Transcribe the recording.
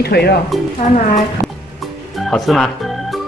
腿肉，拜拜。好吃吗？